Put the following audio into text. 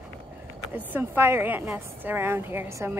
There's some fire ant nests around here, so